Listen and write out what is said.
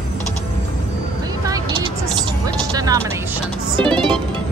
We might need to switch denominations.